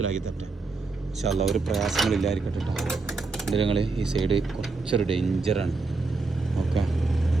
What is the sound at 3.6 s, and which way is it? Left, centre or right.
Speech, centre.